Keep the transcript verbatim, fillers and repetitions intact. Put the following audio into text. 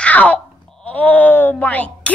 Ow! Oh my